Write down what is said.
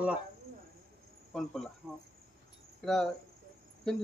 କନପଲା। ହଁ। ଏଟା।